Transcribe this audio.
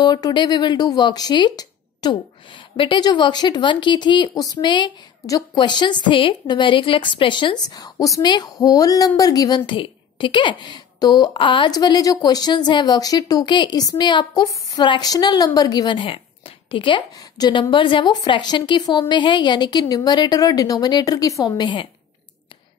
Today we will do worksheet 2। बेटे जो worksheet 1 की थी उसमें जो क्वेश्चंस थे न्यूमेरिकल एक्सप्रेशंस, उसमें whole number given थे, ठीक है। तो आज वाले जो क्वेश्चंस हैं वर्कशीट 2 के, इसमें आपको fractional number given है, ठीक है। जो नंबर्स हैं वो फ्रैक्शन की फॉर्म में है, यानी कि न्यूमरेटर और डिनोमिनेटर की फॉर्म में है।